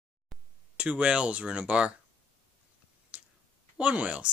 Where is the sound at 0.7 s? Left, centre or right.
Right.